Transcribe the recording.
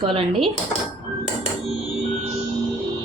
కోవాలండి.